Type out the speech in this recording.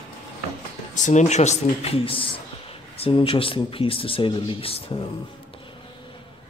It's an interesting piece. It's an interesting piece to say the least.